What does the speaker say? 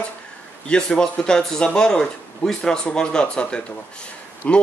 Если вас пытаются забарывать, быстро освобождаться от этого. Но